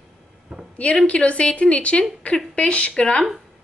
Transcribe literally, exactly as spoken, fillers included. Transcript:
Yarım kilo zeytin için kırk beş gram.